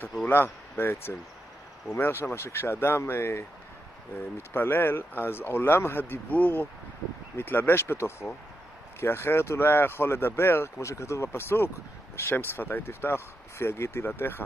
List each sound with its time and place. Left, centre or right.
0.3 s speech: left